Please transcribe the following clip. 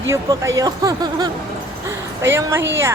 Video po kayo. Kayong mahiya.